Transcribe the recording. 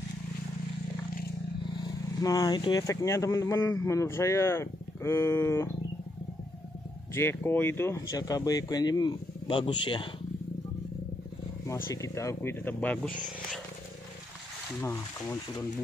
Nah, itu efeknya teman-teman. Menurut saya Jeko itu Jaka Eco Enzim bagus ya. Masih kita akui tetap bagus. Nah, kemunculan.